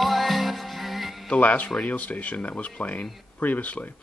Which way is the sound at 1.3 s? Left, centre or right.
Left.